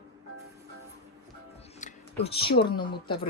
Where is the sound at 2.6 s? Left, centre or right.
Centre.